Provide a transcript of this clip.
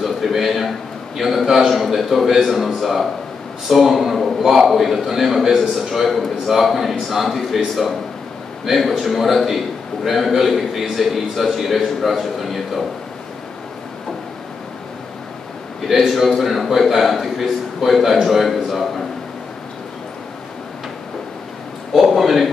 Otkrivenja i onda kažemo da je to vezano za Solomonovo blago i da to nema veze sa čovjekom bezakonja i sa Antihristom. Neko će morati u vreme velike krize izaći i reći: braćo, to nije to. I reći otvoreno ko je taj Antihrist, ko je taj čovjek bezakonja. Opomene.